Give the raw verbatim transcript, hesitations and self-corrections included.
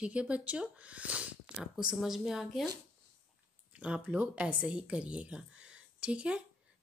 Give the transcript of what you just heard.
ठीक है बच्चों, आपको समझ में आ गया? आप लोग ऐसे ही करिएगा, ठीक है।